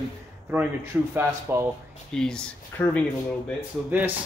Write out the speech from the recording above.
Throwing a true fastball, he's curving it a little bit. So this